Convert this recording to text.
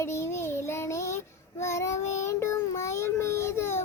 வடிவேலனே வர வேண்டும் மயில் மீது.